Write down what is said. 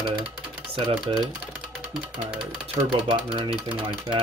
to set up a turbo button or anything like that.